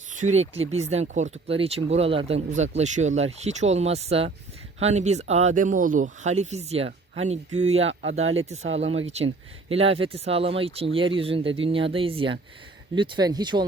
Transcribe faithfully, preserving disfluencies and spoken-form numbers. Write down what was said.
Sürekli bizden korktukları için buralardan uzaklaşıyorlar. Hiç olmazsa hani biz Ademoğlu halifiz ya, hani güya adaleti sağlamak için, hilafeti sağlamak için yeryüzünde dünyadayız ya. Lütfen hiç olmazsa.